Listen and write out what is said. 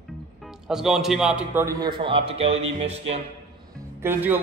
How's it going, Team Optic? Brody here from OpticLED Michigan. Gonna do a